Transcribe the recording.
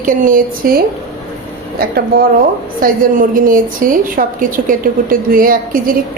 Chicken নিয়েছি, একটা বড় সাইজের মুরগি নিয়েছি। সব কিছু কেটে কুটে ধুয়ে 1 কেজির একটু।